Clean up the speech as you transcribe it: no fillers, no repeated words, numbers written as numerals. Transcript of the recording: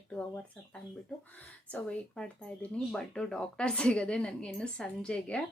2 hours ಅಂತ ಅಂದ್ಬಿಟ್ಟು. So weight ಮಾಡ್ತಾಯಿದ್ದೀನಿ. ಬಟ್ ಡಾಕ್ಟರ್ ಸಿಗೋದೆ ನನಗೆ ಇನ್ನು ಸಂಜೆಗೆ.